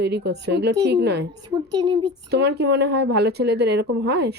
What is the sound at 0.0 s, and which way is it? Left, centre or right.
A woman's voice, right.